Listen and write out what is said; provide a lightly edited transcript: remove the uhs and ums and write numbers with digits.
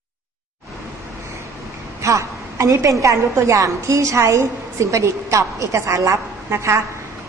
ค่ะ อันนี้เป็นการยกตัวอย่างที่ใช้สิ่งประดิษฐ์กับเอกสารลับนะคะ